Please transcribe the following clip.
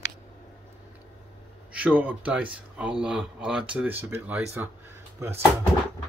Short update, I'll add to this a bit later, but.